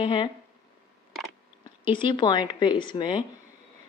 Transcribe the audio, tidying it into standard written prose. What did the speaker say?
हैं। इसी पॉइंट पे इसमें।